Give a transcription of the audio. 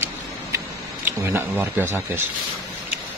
Enak luar biasa, guys.